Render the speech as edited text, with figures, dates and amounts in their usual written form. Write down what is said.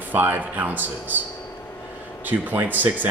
5 ounces. 2.6